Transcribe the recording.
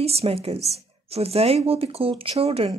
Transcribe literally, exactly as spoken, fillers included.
Peacemakers, for they will be called children.